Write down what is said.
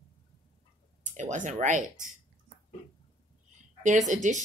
It wasn't right. There's additional.